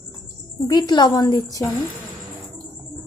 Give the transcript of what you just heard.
Bit লবণ দিচ্ছি আমি।